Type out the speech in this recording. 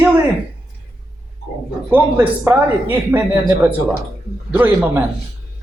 Цілий комплекс справ, яких ми не працювали. Другий момент.